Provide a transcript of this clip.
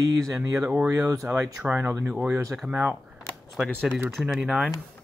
These and the other Oreos, I like trying all the new Oreos that come out. So like I said, these were $2.99.